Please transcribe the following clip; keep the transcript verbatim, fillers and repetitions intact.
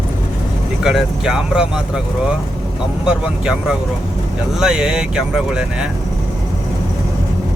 ಈ ಕಡೆ ಕ್ಯಾಮ್ರಾ ಮಾತ್ರ ಗುರು, number one camera ಗುರು. ಎಲ್ಲ ಎ I ಕ್ಯಾಮ್ರಾಗಳೇನೆ.